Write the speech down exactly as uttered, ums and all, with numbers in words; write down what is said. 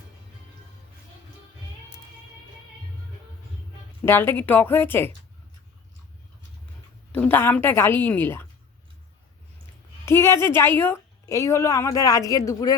ডালটা কি টক হয়েছে? তুমি তো আমটা গালিয়ে নিলা। ঠিক আছে, যাই হোক, এই হলো আমাদের আজকের দুপুরের।